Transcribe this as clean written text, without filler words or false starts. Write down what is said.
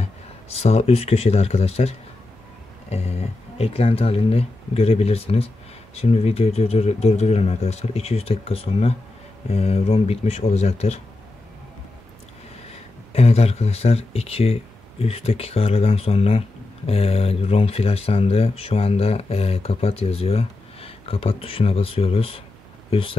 Sağ üst köşede arkadaşlar eklenti halinde görebilirsiniz. Şimdi videoyu durduruyorum arkadaşlar. 2-3 dakika sonra ROM bitmiş olacaktır. Evet arkadaşlar, 2-3 dakika aradan sonra ROM flashlandı. Şu anda kapat yazıyor. Kapat tuşuna basıyoruz. Üst